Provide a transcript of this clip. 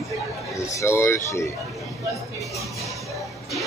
And so is she.